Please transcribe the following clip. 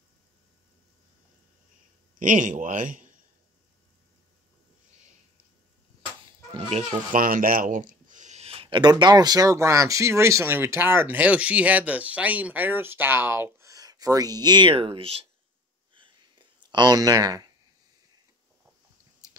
Anyway, I guess we'll find out. Daughter Sarah Grimes, she recently retired, and hell, she had the same hairstyle for years on there.